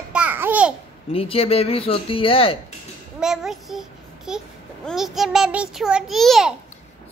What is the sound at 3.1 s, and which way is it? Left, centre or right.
A child's voice, centre.